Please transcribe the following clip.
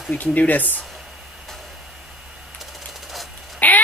We can do this.